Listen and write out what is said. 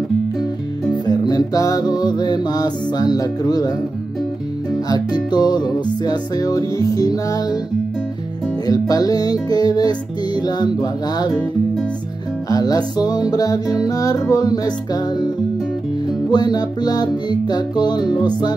Fermentado de masa en la cruda, aquí todo se hace original. El palenque destilando agaves, a la sombra de un árbol mezcal. Buena plática con los